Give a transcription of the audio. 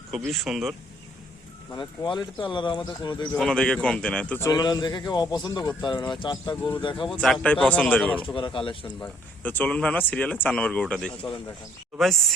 খুবই সুন্দর। মানে কোয়ালিটি তো আল্লাহর রহমতে কোনো দিক দিয়ে কোনো দিকে কমতি নাই। তো চলুন, এটা দেখে কেউ অপছন্দ করতে পারবে না ভাই। চারটা গরু দেখাবো, চারটাই পছন্দের গরু। নষ্ট করা কালেকশন ভাই। তো চলুন ভাই, আমরা সিরিয়ালে 4 নম্বর গরুটা দেখি। চলেন দেখান। তো ভাই।